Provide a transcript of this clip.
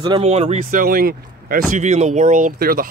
The #1 reselling SUV in the world. They are the